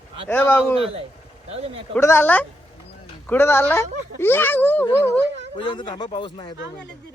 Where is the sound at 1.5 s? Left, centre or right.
Right.